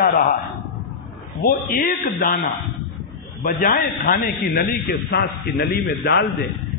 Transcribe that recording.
रहा है, वो एक दाना बजाय खाने की नली के सांस की नली में डाल दे।